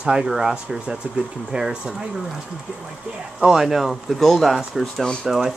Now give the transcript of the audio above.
Tiger Oscars, that's a good comparison. Tiger Oscars get like that. Oh, I know. The gold Oscars don't, though. I